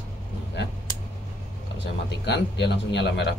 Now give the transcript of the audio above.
Nah, kan? Kalau saya matikan, dia langsung nyala merah.